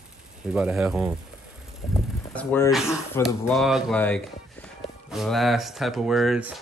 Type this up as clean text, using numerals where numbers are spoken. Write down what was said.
We about to head home. Last words for the vlog, like last type of words.